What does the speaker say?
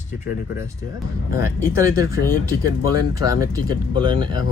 ট্রেনে করে আসছি। হ্যাঁ, ইতালিতে ট্রেনের টিকিট বলেন, ট্রামের টিকিট বলেন,